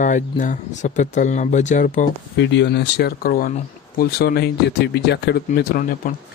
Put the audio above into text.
આજના સફેદ તલના બજાર ભાવ. વિડીયોને શેર કરવાનું ભૂલશો નહીં, જેથી બીજા ખેડૂત મિત્રોને પણ.